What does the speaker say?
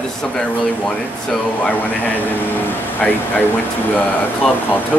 This is something I really wanted, so I went ahead and I went to a club called